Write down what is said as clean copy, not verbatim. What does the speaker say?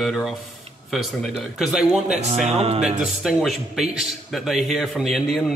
Off first thing they do. Because they want that sound, that distinguished beat that they hear from the Indian.